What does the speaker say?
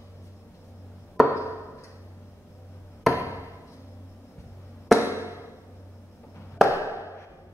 (no speech)